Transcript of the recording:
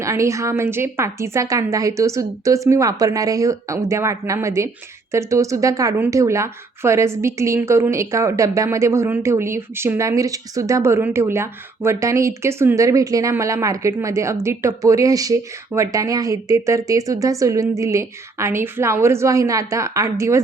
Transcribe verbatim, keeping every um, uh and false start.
आणि हा म्हणजे पातीचा कांदा आहे, तो सु तोच मी वापरणार आहे उद्या वाटणामध्ये, तर तो सुद्धा काढून ठेवला. फरसबी क्लीन करून एका डब्यामध्ये भरून ठेवली. शिमला मिर्चसुद्धा भरून ठेवल्या. वटाणे इतके सुंदर भेटले ना मला मार्केटमध्ये, अगदी टपोरे असे वटाणे आहेत ते, तर ते सुद्धा सोलून दिले. आणि फ्लावर जो आहे ना, आता आठ दिवस.